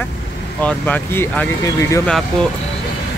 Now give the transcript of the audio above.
और बाकी आगे के वीडियो में आपको।